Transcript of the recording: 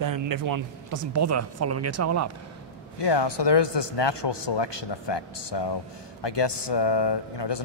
Then everyone doesn't bother following it all up. Yeah, so there is this natural selection effect. So I guess, it doesn't